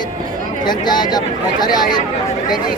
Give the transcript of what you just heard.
त्यांच्या ज्या प्राचार्य आहेत त्यांची.